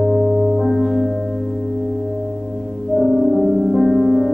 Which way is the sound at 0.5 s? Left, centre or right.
Centre.